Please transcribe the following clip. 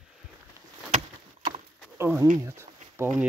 О, нет, вполне.